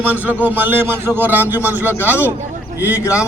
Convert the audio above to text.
మనుషులకు, మళ్ళీ మనుషులకు, రామ్జీ మనుషులకు కాదు. ఈ గ్రామ.